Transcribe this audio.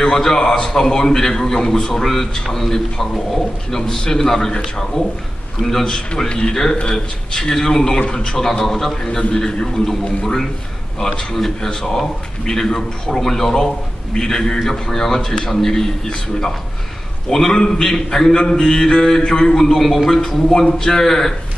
고자 사단법인 미래교육연구소를 창립하고 기념 세미나를 개최하고 금년 12월 2일에 체계적인 운동을 펼쳐나가고자 100년 미래교육운동본부를 창립해서 미래교육 포럼을 열어 미래교육의 방향을 제시한 일이 있습니다. 오늘은 100년 미래교육운동본부의 두 번째